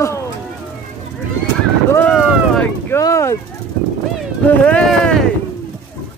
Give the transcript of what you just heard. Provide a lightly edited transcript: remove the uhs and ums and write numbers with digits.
Oh my God. Hey.